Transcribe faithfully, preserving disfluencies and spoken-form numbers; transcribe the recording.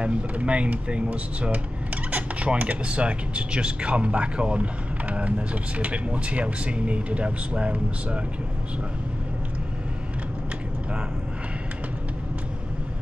Um, but the main thing was to try and get the circuit to just come back on. Um, there's obviously a bit more T L C needed elsewhere on the circuit, so look at that.